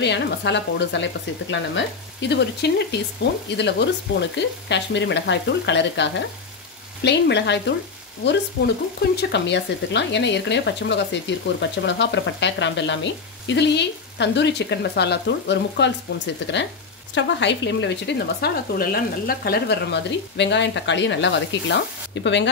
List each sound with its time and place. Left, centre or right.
0.0 s speech: left